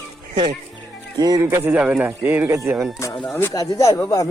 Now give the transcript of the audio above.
কে এর কাছে যাবে না, কে এর কাছে যাবে না। না, আমি কাজে যাই বাবা, আমি।